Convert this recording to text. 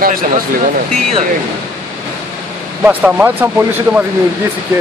Γράψτε μας λίγο, ναι. Τι είδατε; Μας σταμάτησαν, πολύ σύντομα δημιουργήθηκε.